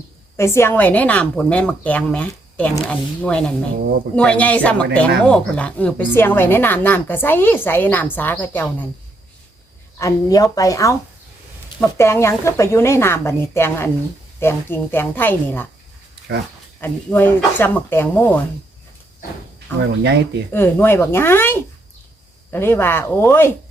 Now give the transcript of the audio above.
ไปเสี่ยงไว้ในน้ำผุนแม่มักแตงแม่แตงอันหน่วยนั่นแม่ โอ้ หน่วยใหญ่ซ้ำมักแตงโมพุ่นล่ะเออไปเสี่ยงไว้ในน้ำน้ำก็ใสใสน้ำสาก็เจ้านั่นอันเลี้ยวไปเอ้ามักแตงหยังคือไปอยู่ในน้ำบัดนี้แตงอันแตงจริงแตงไทยนี่ล่ะ ครับ อันหน่วยซ้ำมักแตงโม หน่วยบักใหญ่ติ เออหน่วยบักง่ายก็เลยว่า โอ้ย